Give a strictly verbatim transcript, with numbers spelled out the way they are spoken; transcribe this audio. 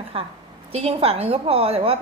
ค่ะ จริงๆฝักนึงก็พอแต่ว่า